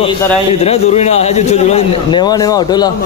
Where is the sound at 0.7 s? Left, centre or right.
Centre.